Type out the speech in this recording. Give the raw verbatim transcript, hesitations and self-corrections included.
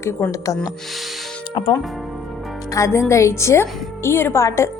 കൊണ്ട് തന്നു. അപ്പം അതും കഴിച്ച് ഈ ഒരു പാട്ട്.